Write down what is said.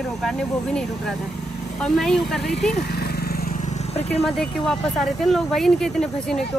रोका नहीं, वो भी नहीं रुक रहा था। और मैं यूँ कर रही थी, परिक्रमा देख के वापस आ रहे थे लोग, भाई इनके इतने पसीने क्यों।